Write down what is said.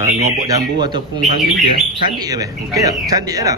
Ngobok jambu ataupun panggil dia. Cantik ke, be? Okey tak? Cantik ke tak?